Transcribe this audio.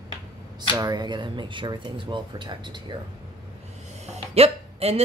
Sorry, I gotta make sure everything's well protected here. Yep, and